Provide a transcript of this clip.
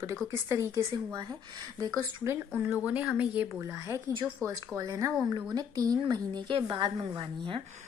तो देखो किस तरीके से हुआ है। देखो स्टूडेंट, उन लोगों ने हमें ये बोला है कि जो फर्स्ट कॉल है ना वो हम लोगों ने 3 महीने के बाद मंगवानी है।